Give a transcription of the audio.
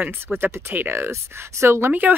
With the potatoes. So let me go